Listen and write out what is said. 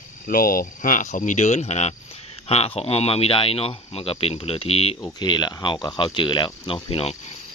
รอหะเขามีเดินหั้นนะ หะเขาอ้อมมามีได้เนาะ มันก็เป็นเพลอที่โอเคละ เฮาก็เข้าเจอแล้วเนาะพี่น้อง